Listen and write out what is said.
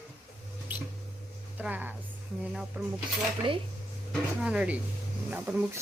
ત્રાસ. ને એના ઉપર મૂકશું આપણે ખાંડડી, એના ઉપર મૂકશું.